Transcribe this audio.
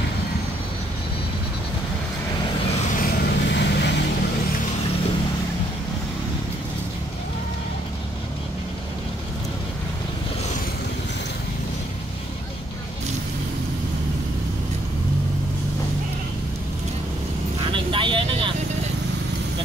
អានឹងដៃហើយហ្នឹង។